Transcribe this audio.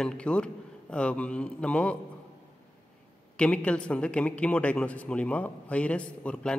And cure. நம்ம chemicals வந்து chemo diagnosis மூலிமா வைரஸ் ஒரு பிளான்ட்.